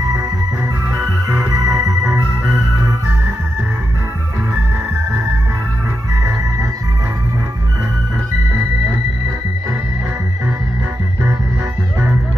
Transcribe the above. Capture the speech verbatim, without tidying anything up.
(no speech)